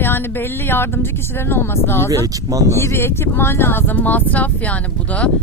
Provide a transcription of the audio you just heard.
Yani belli yardımcı kişilerin olması lazım. İyi bir ekipman lazım. İyi bir ekipman lazım. Masraf yani bu da.